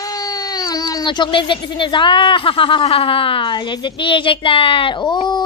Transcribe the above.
Çok lezzetlisiniz. Ah, lezzetli yiyecekler. Oo.